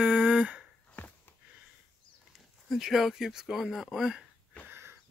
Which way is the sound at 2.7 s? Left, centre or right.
Centre.